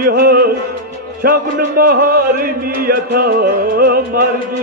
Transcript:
حظ چھم نہٕ محرمیتا مردی۔